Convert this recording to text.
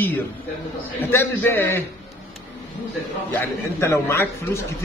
هتعمل بيها إيه؟ يعني انت لو معاك فلوس كتير.